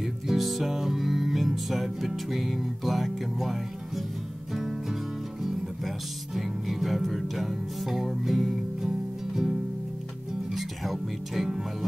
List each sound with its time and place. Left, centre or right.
0.0 s music: centre
5.4 s music: centre